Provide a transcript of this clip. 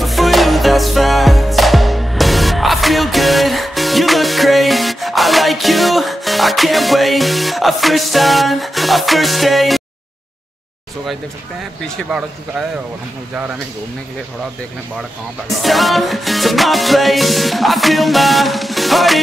For you, that's fact. I feel good, you look great. I like you, I can't wait. A first time, a first date. So guys देख सकते हैं पीछे बाढ़ हो चुका है और हम लोग जा रहे हैं घूमने के लिए, थोड़ा देख लें बाढ़ कहाँ तक। Time to my place, I feel my heart.